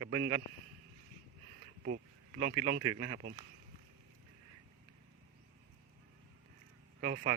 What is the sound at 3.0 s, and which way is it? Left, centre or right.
Speech, right.